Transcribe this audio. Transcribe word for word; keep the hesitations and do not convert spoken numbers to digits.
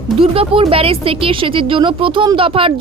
Durgapur barrage থেকে সেচের জন্য প্রথম দফার।